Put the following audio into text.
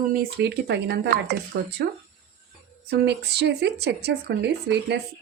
మీ స్వీట్కి తగినంత యాడ్ చేసుకోవచ్చు. So mix చేసి చెక్ చేసుకోండి స్వీట్నెస్.